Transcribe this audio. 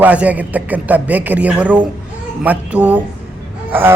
ವಾಸಿಯಾಗಿರ್ತಕ್ಕಂಥ ಬೇಕರಿಯವರು ಮತ್ತು.